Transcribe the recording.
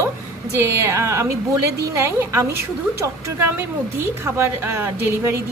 যে আমি বলে দিই নাই, আমি শুধু চট্টগ্রামের মধ্যেই খাবার ডেলিভারি।